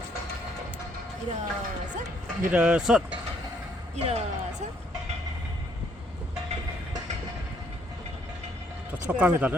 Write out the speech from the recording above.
일어서. 일어서. 일어서. 또 촉감이 다르네.